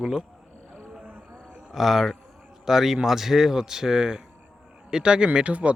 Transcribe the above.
গুলো। আর তারই মাঝে হচ্ছে এটা আগে মেঠো পথ।